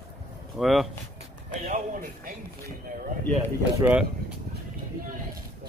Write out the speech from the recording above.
Well. Hey, y'all wanted Ainsley in there, right? Yeah, that's right.